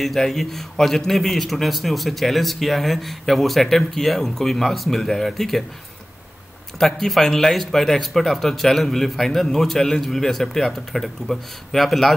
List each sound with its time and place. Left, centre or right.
0.0 s a man's voice: centre
6.8 s a man's voice: centre